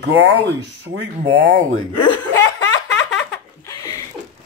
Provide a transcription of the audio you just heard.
Golly, sweet Molly.